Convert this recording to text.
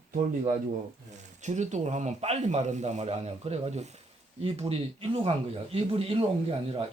돌려가지고 주류뚝을 하면 빨리 마른단 말이야. 아니야. 그래가지고 이 불이 일로 간 거야. 이 불이 일로 온 게 아니라.